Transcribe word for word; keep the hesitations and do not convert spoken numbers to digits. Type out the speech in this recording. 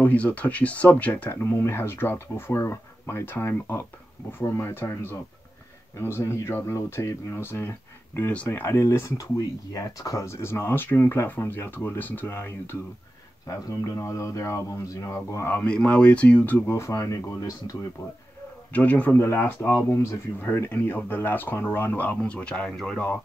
He's a touchy subject at the moment, has dropped Before My Time Up. Before My Time's Up. You know what I'm saying? He dropped a little tape, you know what I'm saying? Doing his thing. I didn't listen to it yet because it's not on streaming platforms. You have to go listen to it on YouTube. So after I'm done all the other albums, you know, I'll go, I'll make my way to YouTube, go find it, go listen to it. But judging from the last albums, if you've heard any of the last Quando Rondo albums, which I enjoyed all,